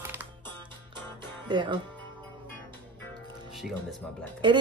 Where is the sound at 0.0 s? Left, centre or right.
Centre.